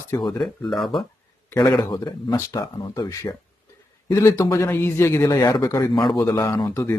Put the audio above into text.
ಹೋದ್ರೆ ಲಾಭ, ಕೆಳಗಡೆ ಹೋದ್ರೆ ನಷ್ಟ ಅನ್ನುವಂಥ ವಿಷಯ. ಇದರಲ್ಲಿ ತುಂಬಾ ಜನ ಈಸಿಯಾಗಿದೆಯಲ್ಲ, ಯಾರು ಬೇಕಾದ್ರೂ ಇದು ಮಾಡ್ಬೋದಲ್ಲ ಅನ್ನುವಂಥದ್ದು.